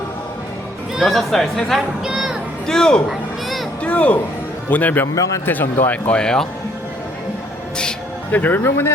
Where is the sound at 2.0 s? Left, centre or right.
Centre.